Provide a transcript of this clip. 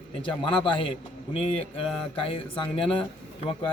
त्यांच्या मनात आहे. कुणी काही सांगण्यानं किंवा.